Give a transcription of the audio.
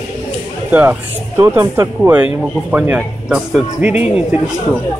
Так, что там такое, я не могу понять. Там что, зверинец или что?